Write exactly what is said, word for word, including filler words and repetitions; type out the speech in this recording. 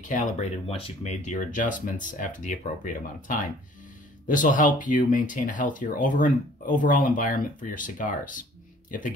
Calibrated once you've made your adjustments after the appropriate amount of time. This will help you maintain a healthier over overall environment for your cigars. If the